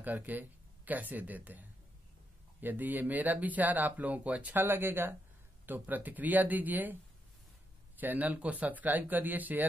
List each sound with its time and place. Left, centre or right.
0.0 s speech: centre
8.0 s speech: centre